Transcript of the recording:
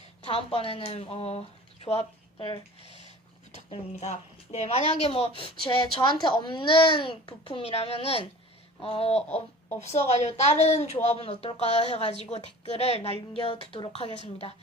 다음번에는 조합을 부탁드립니다. 네, 만약에 뭐 저한테 없는 부품이라면은 없어가지고 다른 조합은 어떨까요? 해가지고 댓글을 남겨두도록 하겠습니다.